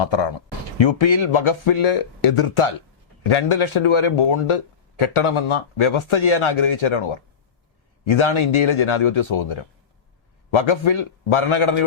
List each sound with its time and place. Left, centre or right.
0.0 s speech: left